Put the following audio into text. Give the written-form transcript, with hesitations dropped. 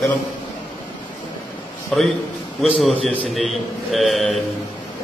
Horay uga soo horjeedsanay.